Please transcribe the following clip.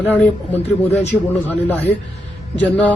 आणि मंत्री महोदयांशी बोलणं झालेलं आहे. ज्यांना.